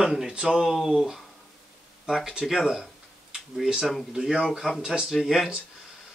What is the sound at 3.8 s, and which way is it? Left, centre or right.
Speech, centre.